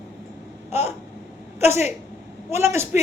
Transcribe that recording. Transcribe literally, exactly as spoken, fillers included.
Ah? Kasi walang espiritu.